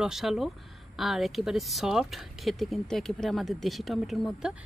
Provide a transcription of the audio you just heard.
রসালো আর একেবারে সফট, খেতে কিন্তু একেবারে আমাদের দেশি টমেটোর মধ্যে।